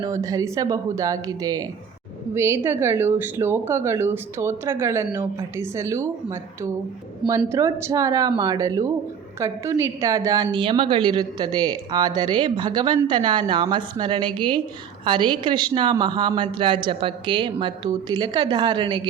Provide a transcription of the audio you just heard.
ಧರಿಸಬಹುದಾಗಿದೆ. ವೇದಗಳು, ಶ್ಲೋಕಗಳು, ಸ್ತೋತ್ರಗಳನ್ನು ಪಠಿಸಲು ಮತ್ತು ಮಂತ್ರೋಚ್ಚಾರ ಮಾಡಲು ಕಟ್ಟುನಿಟ್ಟಾದ ನಿಯಮಗಳಿರುತ್ತದೆ. ಆದರೆ ಭಗವಂತನ ನಾಮಸ್ಮರಣೆಗೆ, ಹರೇ ಕೃಷ್ಣ ಮಹಾಮಂತ್ರ ಜಪಕ್ಕೆ ಮತ್ತು ತಿಲಕಧಾರಣೆಗೆ.